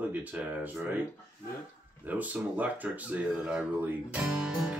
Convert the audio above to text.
Guitars, right? Yeah. There was some electrics there that I really.